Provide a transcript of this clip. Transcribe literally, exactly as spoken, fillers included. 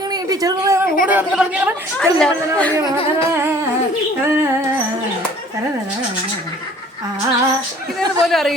Teacher ആ, ഇതൊന്നും പോലും അറിയില്ല.